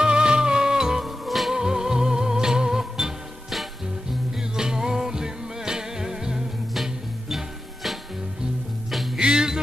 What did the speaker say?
He's a lonely man. He's